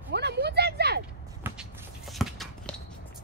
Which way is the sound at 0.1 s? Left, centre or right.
Right.